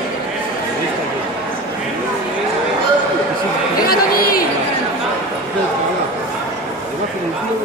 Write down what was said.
Venga, Toni.